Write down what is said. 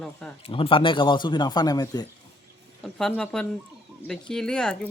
เนาะค่ะ เพิ่นฝันได้ก็เว้าสู่พี่น้องฟังได้ไหมเต้ เพิ่นฝันว่าเพิ่นได้ขี่เรืออยู่